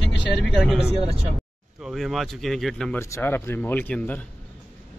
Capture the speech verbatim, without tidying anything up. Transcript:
Share भी करेंगे बस अगर अच्छा। तो अभी हम आ चुके हैं गेट नंबर चार अपने मॉल के अंदर।